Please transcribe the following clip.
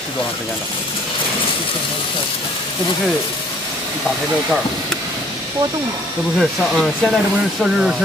是多长时间的？这不是你打开这个盖儿，活动的。这不是现在这不是设置是。